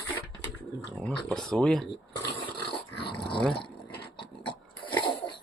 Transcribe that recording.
О, пасує. Ага.